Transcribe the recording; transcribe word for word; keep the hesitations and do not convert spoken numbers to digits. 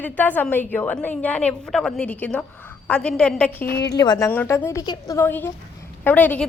ഇരുത്താൻ സമ്മതിക്കുമോ? വന്ന് ഞാൻ എവിടെ വന്നിരിക്കുന്നോ അതിന്റെ എന്റെ കീഴിൽ വന്ന് അങ്ങോട്ടങ്ങ് ഇരിക്കും. ഇത് നോക്കിക്കേ, എവിടെ ഇരിക്കും.